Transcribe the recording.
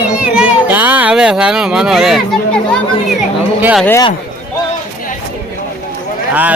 ક્યાં હવે સાનો માનો રે, અમુક છે. હા.